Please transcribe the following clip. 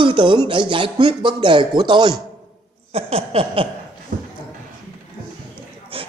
Tư tưởng để giải quyết vấn đề của tôi.